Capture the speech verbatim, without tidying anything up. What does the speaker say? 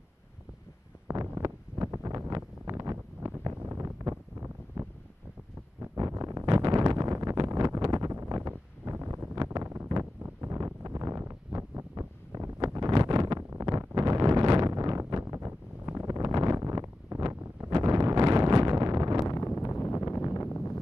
(no speech)